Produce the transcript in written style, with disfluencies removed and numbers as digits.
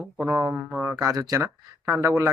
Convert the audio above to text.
কোনো কাজ হচ্ছে না। ঠান্ডা।